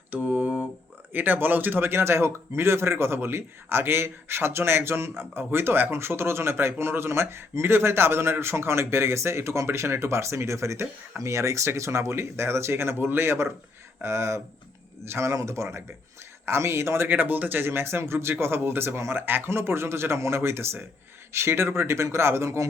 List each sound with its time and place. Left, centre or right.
0.1 s a sound: right
1.1 s speech: right
11.2 s speech: right
14.0 s speech: right
16.5 s speech: right
17.1 s speech: right